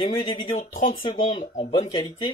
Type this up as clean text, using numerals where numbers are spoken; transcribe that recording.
C'est mieux des vidéos de 30 secondes en bonne qualité.